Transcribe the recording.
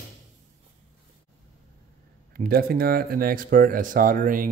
I'm definitely not an expert at soldering